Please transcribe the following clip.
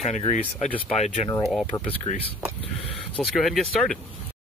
Kind of grease. I just buy a general all-purpose grease. So let's go ahead and get started.